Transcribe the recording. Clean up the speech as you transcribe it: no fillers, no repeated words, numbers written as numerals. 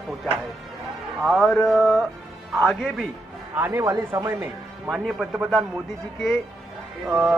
पहुंचा है और आगे भी आने वाले समय में माननीय पंतप्रधान मोदी जी के।